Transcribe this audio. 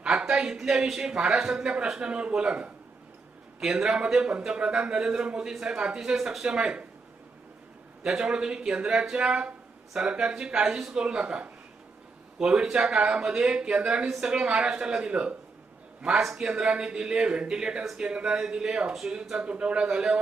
आता इथल्या विषयी महाराष्ट्रातल्या प्रश्नांवर बोला ना. केंद्रामध्ये पंतप्रधान नरेंद्र मोदी साहेब अतिशय सक्षम आहेत, त्याच्यामुळे तुम्ही केंद्राच्या सरकारची काळजीच करू नका. कोविडच्या काळामध्ये केंद्राने सगळं महाराष्ट्राला दिलं, मास्क केंद्राने दिले, व्हेंटिलेटर्स केंद्राने दिले, ऑक्सिजनचा तुटवडा झाल्यावर.